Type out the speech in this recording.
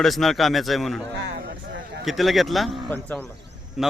मडसनाळ काम्याचा आहे म्हणून. कितीला घेतला? 55.